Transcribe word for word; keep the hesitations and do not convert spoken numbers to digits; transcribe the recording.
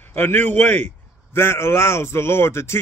A new way that allows the Lord to teach.